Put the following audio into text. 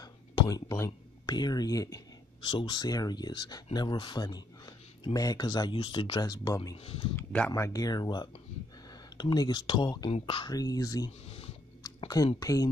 Point blank, period. So serious, never funny. Mad cause I used to dress bummy. Got my gear up. Them niggas talking crazy. Couldn't pay.